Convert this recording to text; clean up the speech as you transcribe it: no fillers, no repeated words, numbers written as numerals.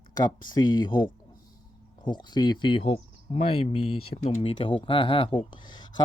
กับ 46 64 46 ไม่มีเชฟหนุ่มมีแต่6556